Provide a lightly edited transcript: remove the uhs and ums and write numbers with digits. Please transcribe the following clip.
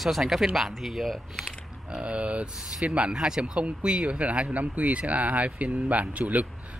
So sánh các phiên bản thì phiên bản 2.0Q và phiên bản 2.5Q sẽ là hai phiên bản chủ lực.